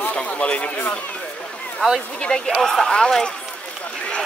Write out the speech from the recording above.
Tam pomaly nebude vidno. Alex bude taký osa, Alex.